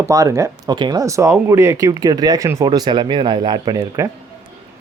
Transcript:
பாருங்கள், ஓகேங்களா? ஸோ அவங்களுடைய cute cute reaction photos எல்லாமே நான் இதில் ஆட் பண்ணியிருக்கேன்.